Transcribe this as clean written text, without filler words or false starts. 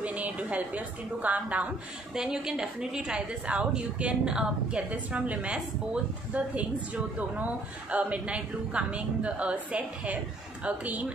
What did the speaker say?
To help your skin to calm down, then you can definitely try this out. You can get this from Limese. Both the things, जो दोनों Midnight Blue calming set hai, cream.